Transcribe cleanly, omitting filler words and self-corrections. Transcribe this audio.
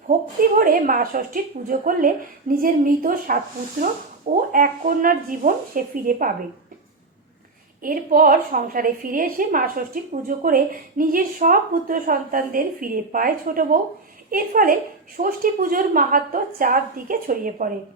ভক্তি ভরে মা ষষ্ঠীর পুজো করলে নিজের মৃত 7 পুত্র ও এক কন্যার জীবন সে ফিরে পাবে। এরপর সংসারে ফিরে এসে মা ষষ্ঠীর পুজো করে নিজের সব পুত্র সন্তানদের ফিরে পায় ছোট বউ। এর ফলে ষষ্ঠী পুজোর মাহাত্ম্য চারদিকে ছড়িয়ে পড়ে।